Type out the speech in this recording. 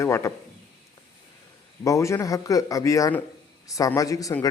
वाटप. बहुजन हक्क अभियान सामाजिक संघटना.